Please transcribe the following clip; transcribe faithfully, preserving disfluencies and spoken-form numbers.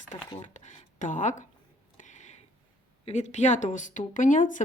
Секстакорд. Так. Від п'ятого ступеня це.